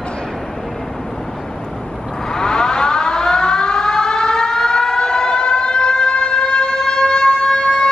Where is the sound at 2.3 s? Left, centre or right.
Left.